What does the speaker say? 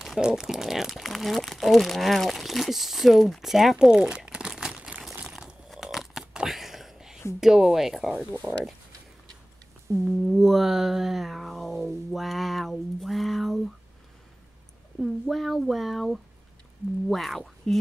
Oh, come on out, come on out. Oh, wow. He is so dappled. Go away, cardboard. Wow, wow, wow. Wow, wow, wow.